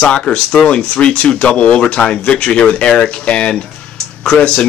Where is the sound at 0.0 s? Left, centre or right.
Left.